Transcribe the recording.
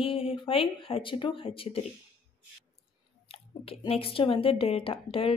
C5H2H3. Okay, next வந்து delta.